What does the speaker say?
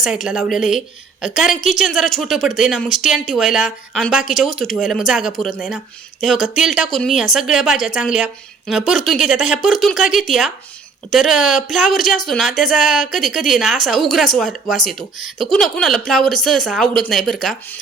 साईडला लावलेलं आहे, कारण किचन जरा छोटं पडतंय ना, मग स्टँड ठेवायला आणि बाकीच्या वस्तू ठेवायला मग जागा पुरत नाही ना. ते हो का, तेल टाकून मी ह्या सगळ्या भाज्या चांगल्या परतून घेते. आता ह्या परतून का घेते या, तर फ्लावर जे असतो ना त्याचा कधी कधी ना असा उग्रास वास येतो. तर कुणा कुणाला फ्लावर सहसा आवडत नाही बरं का.